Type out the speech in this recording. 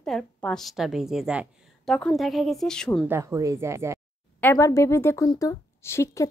5টা বেজে যায়, তখন দেখা গেছে সন্ধ্যা হয়ে যায়। এবার ভেবে দেখুন তো, শিক্ষা।